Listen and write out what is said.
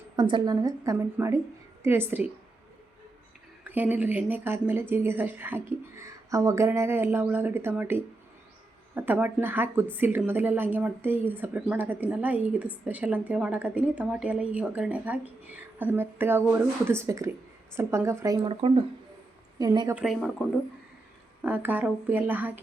ಒಂದ್ಸಲ ನನಗೆ ಕಮೆಂಟ್ ಮಾಡಿ ತಿಳಿಸ್ರಿ. ಏನಿಲ್ಲ ರೀ, ಎಣ್ಣೆ ಕಾದ್ಮೇಲೆ ಜೀರಿಗೆ ಸಾಸಿವೆ ಹಾಕಿ ಆ ಒಗ್ಗರಣೆಯಾಗ ಎಲ್ಲ ಉಳ್ಳಾಗಡ್ಡಿ ಟಮಾಟಿನ ಹಾಕಿ ಕುದಿಸಿಲ್ಲ ರೀ. ಮೊದಲೆಲ್ಲ ಹಂಗೆ ಮಾಡ್ತೆ, ಈಗ ಇದು ಸಪ್ರೇಟ್ ಮಾಡಾಕತ್ತೀನಲ್ಲ, ಈಗ ಇದು ಸ್ಪೆಷಲ್ ಅಂತೇಳಿ ಮಾಡಾಕತ್ತೀನಿ. ಟಮಾಟಿ ಎಲ್ಲ ಈಗ ಒಗ್ಗರಣೆಗೆ ಹಾಕಿ ಅದು ಮೆತ್ತಗಾಗೋವರೆಗೂ ಕುದಿಸ್ಬೇಕು ರೀ. ಸ್ವಲ್ಪ ಹಂಗೆ ಫ್ರೈ ಮಾಡಿಕೊಂಡು, ಎಣ್ಣೆಗೆ ಫ್ರೈ ಮಾಡಿಕೊಂಡು ಖಾರ ಉಪ್ಪು ಎಲ್ಲ ಹಾಕಿ.